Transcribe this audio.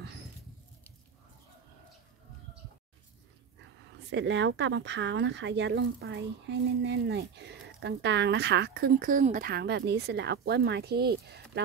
เสร็จแล้วกาบมะพร้าวนะคะ ยัดลงไปให้แน่นๆหน่อย กลางๆนะคะ ครึ่งๆกระถางแบบนี้เสร็จแล้วเอากล้วยไม้ที่เรา